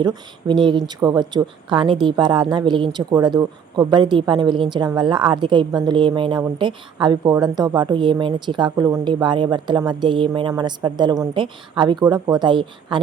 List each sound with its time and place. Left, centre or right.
0.0 s a woman's voice: centre